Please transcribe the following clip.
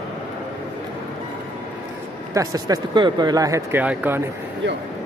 Tässä sitä sitten kööpöillään hetken aikaa. Niin. Joo.